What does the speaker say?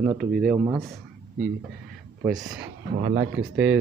En otro video más y pues ojalá que ustedes.